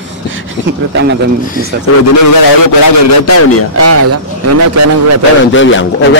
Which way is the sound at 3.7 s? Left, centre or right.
Right.